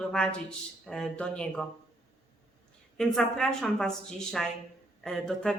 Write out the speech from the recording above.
Prowadzić do Niego. Więc zapraszam Was dzisiaj do tego,